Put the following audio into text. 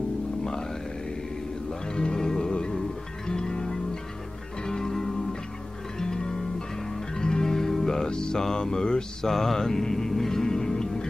My love. The summer sun.